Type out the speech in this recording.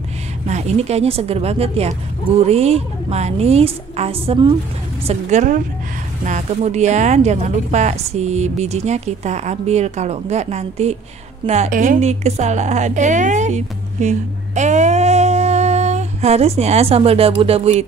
Nah, ini kayaknya seger banget ya, gurih, manis, asem, seger. Nah, kemudian jangan lupa si bijinya kita ambil, kalau enggak nanti, nah ini kesalahan di sini. Harusnya sambal dabu-dabu.